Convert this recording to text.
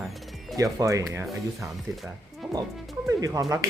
เฮียเฟยอย่างเงี้ยอายุ 30 แล้วเขาบอกก็ไม่มีความรัก